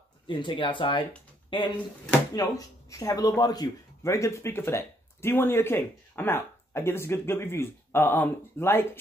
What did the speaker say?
You can take it outside and, you know, have a little barbecue. Very good speaker for that. D1 King. I'm out. I give this good reviews. Like,